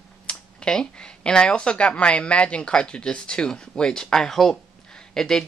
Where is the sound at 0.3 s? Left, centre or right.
Centre.